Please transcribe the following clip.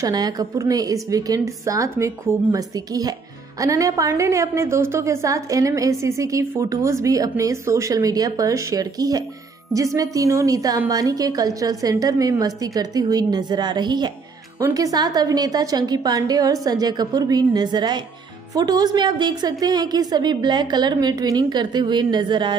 शनाया कपूर ने इस वीकेंड साथ में खूब मस्ती की है। अनन्या पांडे ने अपने दोस्तों के साथ NMACC की फोटोज भी अपने सोशल मीडिया पर शेयर की है, जिसमें तीनों नीता अंबानी के कल्चरल सेंटर में मस्ती करती हुई नजर आ रही है। उनके साथ अभिनेता चंकी पांडे और संजय कपूर भी नजर आए। फोटोज में आप देख सकते हैं कि सभी ब्लैक कलर में ट्विनिंग करते हुए नजर आ।